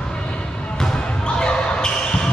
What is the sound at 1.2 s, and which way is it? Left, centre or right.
Basketball bounce, left.